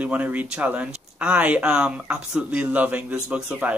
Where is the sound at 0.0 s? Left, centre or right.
Right.